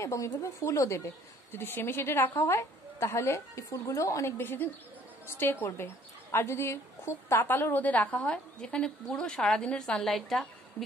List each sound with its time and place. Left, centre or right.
0.0 s a woman's voice: left
4.4 s a woman's voice: left; by 10.5 s centre